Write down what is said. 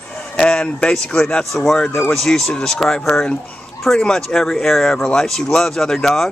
And basically that's the word that was used to describe her in pretty much every area of her life. She loves other dogs.